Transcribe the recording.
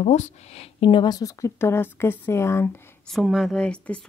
Y nuevas suscriptoras que se han sumado a este.